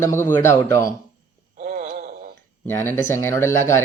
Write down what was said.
നമുക്ക് വീടാവും കേട്ടോ. ഞാൻ എന്റെ ചങ്ങനോട് എല്ലാ കാര്യങ്ങളും.